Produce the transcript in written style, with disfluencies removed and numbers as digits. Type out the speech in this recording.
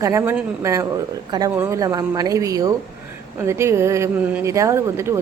கணவனோ இல்லை மனைவியோ வந்துட்டு ஏதாவது வந்துட்டு.